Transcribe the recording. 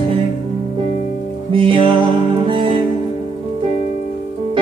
미안해.